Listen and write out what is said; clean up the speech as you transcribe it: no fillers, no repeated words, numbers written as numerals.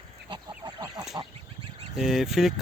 Filik.